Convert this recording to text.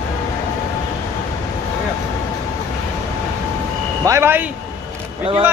Bye bye.